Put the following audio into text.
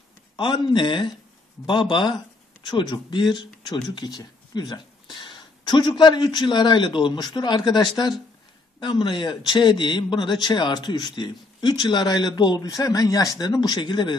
Anne, baba, çocuk 1, çocuk 2. Güzel. Çocuklar 3 yıl arayla doğmuştur. Arkadaşlar ben buraya Ç diyeyim. Buna da Ç artı 3 diyeyim. 3 yıl arayla doğduysa hemen yaşlarını bu şekilde belirleyelim.